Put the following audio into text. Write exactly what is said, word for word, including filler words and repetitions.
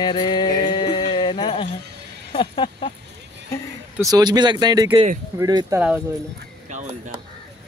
अरे ना, तू सोच भी सकता है, ठीक है, वीडियो इतना आवाज होईल. क्या बोलता?